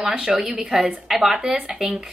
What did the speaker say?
I want to show you because I bought this, I think